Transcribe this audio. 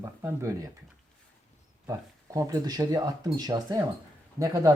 Bak ben böyle yapıyorum. Bak komple dışarıya attım nişastayı ama ne kadar